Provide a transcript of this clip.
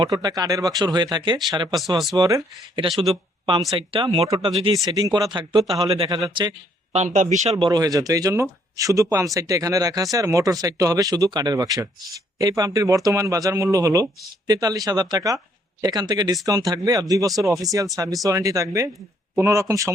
মোটরটা কাঠের বাক্সর হয়ে থাকে, 550 হর্স পাওয়ারের। এটা শুধু পাম্প সাইডটা, মোটরটা যদি সেটিং করা থাকতো তাহলে দেখা যাচ্ছে পাম্পটা বিশাল বড় হয়ে যেত। এই জন্য শুধু পাম্প সাইডটা এখানে রাখা আছে, আর মোটর সাইডটা হবে শুধু কাঠের বাক্সের। এই পাম্পটির বর্তমান বাজার মূল্য হলো 43,000 টাকা। এখান থেকে ডিসকাউন্ট থাকবে, আর 2 বছর official service warranty থাকবে। কোনো রকম।